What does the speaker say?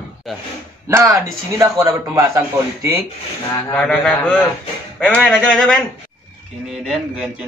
Nah, di sini dah kau dapat pembahasan politik. Nah, nah, nah, nah, Bu. Main, main, aja, aja, main. Kéné dén, gén.